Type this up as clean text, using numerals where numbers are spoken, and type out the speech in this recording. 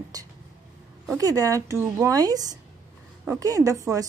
Okay, there are two boys. Okay, the first